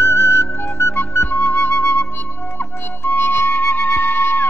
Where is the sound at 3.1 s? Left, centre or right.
Left.